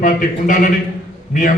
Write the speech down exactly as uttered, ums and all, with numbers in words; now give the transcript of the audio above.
పార్టీకి ఉండాలని మీ.